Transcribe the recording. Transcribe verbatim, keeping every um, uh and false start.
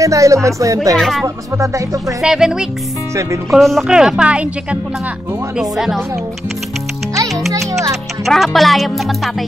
Na ilang months na yan, te? Mas, mas matanda ito, pre. Seven weeks. Seven weeks. Kalalaki. Papa-injectan ko na nga. Oo, ano, This ano. Ay, sa'yo, apa. Raha palayam naman tatay.